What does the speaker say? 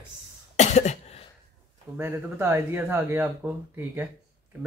तो मैंने तो बता ही दिया था आगे आपको, ठीक है।